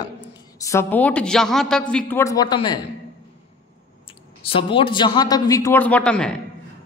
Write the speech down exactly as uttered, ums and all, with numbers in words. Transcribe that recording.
Support जहां तक week towards bottom है, सपोर्ट जहां तक week towards bottom है।